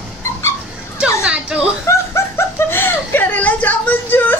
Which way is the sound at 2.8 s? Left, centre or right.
Left.